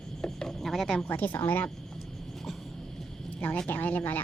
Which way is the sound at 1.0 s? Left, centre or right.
Left.